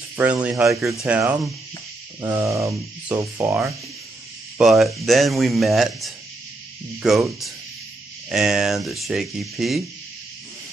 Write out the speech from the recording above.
Friendly hiker town so far. But then we met Goat and Shaky P.